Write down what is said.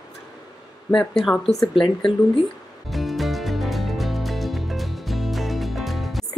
मैं अपने हाथों से ब्लेंड कर लूँगी। इसके